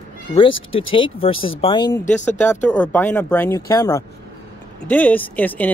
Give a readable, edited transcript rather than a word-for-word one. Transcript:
Risk to take versus buying this adapter or buying a brand new camera. This is an